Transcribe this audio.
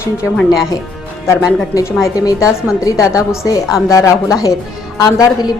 म्हणणे आहे. दरम्यान घटनेची माहिती मिळताच मंत्री दादा भुसे, आमदार राहुल आहेर, आमदार दिलीप.